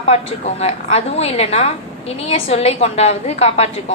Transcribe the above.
காப்பாற்றிக்கோங்க. அதுவும் இல்லைன்னா இனிய சொல்லை கொண்டாவது காப்பாற்றிக்கோங்க.